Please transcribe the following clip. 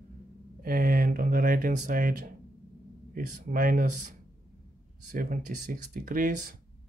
And on the right hand side is minus 76 degrees.